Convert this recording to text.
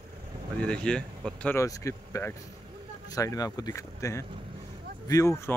और ये देखिए पत्थर और इसके बैक साइड में आपको दिखाते हैं व्यू।